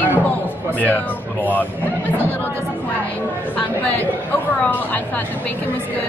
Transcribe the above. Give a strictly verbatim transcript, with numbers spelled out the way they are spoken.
Bowl. Yeah, it's a little odd. It was a little disappointing, um, but overall, I thought the bacon was good.